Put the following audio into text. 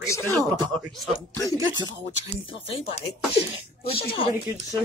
Shut up. Or something. That's a whole Chinese buffet, buddy. What do you reckon, sir?